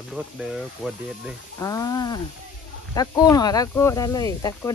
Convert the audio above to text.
တၢ်ကိၢ်နီၤ တၢ်ကိၢ် တၢ်လၢအံၤ တၢ်ကိၢ်.